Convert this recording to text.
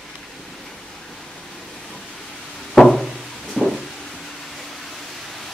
(no speech)